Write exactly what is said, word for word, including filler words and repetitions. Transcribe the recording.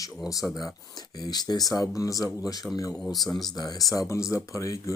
Olsa da, işte hesabınıza ulaşamıyor olsanız da, hesabınızda parayı